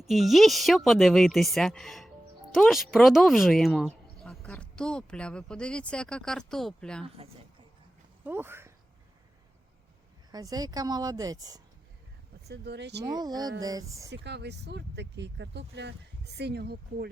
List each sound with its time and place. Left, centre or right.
0.0 s a woman's voice: centre
8.2 s speech: centre
10.3 s speech: centre
12.5 s speech: right
13.1 s speech: centre
14.1 s speech: right